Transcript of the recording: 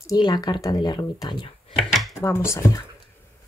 Y la carta del ermitaño. Vamos allá.